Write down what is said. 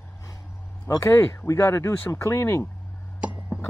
Okay, we got to do some cleaning.